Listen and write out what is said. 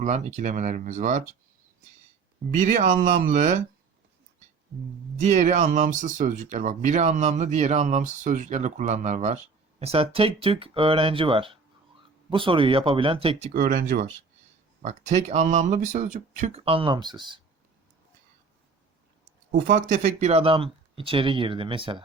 Kurulan ikilemelerimiz var. Biri anlamlı, diğeri anlamsız sözcükler. Bak, biri anlamlı, diğeri anlamsız sözcüklerle kurulanlar var. Mesela tek tük öğrenci var. Bu soruyu yapabilen tek tük öğrenci var. Bak, tek anlamlı bir sözcük, tük anlamsız. Ufak tefek bir adam içeri girdi mesela.